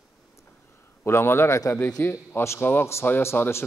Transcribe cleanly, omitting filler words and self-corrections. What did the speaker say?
Ulamolar aytadiki, oshqovoq soya solishi.